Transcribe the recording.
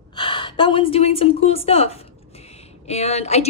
That one's doing some cool stuff. And I do